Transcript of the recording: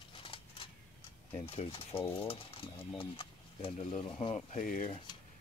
Into the foil. Now I'm going to bend a little hump here.